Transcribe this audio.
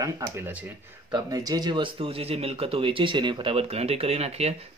આપેલા છે. તો આપણે જે જે વસ્તુ, જે જે મિલકતો વેચી છે એને ફટાફટ ગણતરી કરી નાખીએ.